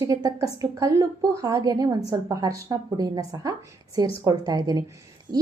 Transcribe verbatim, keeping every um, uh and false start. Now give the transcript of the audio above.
ತಕ್ಕಷ್ಟು ಕಲ್ಲುಪ್ಪು ಹಾಗೆಯೇ ಒಂದು ಸ್ವಲ್ಪ ಅರಿಶಿನ ಪುಡಿಯನ್ನು ಸಹ ಸೇರಿಸ್ಕೊಳ್ತಾ ಇದ್ದೀನಿ.